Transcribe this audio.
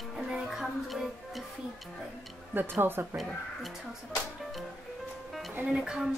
And then it comes with the feet thing. The toe separator. The toe separator. And then it comes